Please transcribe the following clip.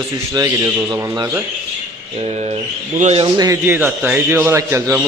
3 liraya geliyordu o zamanlarda. Bu da yanında hediyeydi hatta. Hediye olarak geldi. Ben